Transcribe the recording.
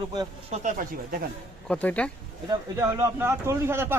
সস্তায় পাচ্ছি ভাই, দেখেন। কত এটা? এটা হলো আপনার 40,500।